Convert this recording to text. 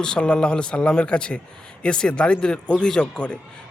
সাল্লাল্লাহু আলাইহি সাল্লামের কাছে এসে দারিদ্র্যের অভিযোগ করে।